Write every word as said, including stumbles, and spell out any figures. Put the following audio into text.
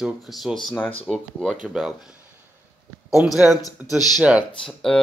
Ook zo s'nachts ook wakker bel. Omtrent de chat.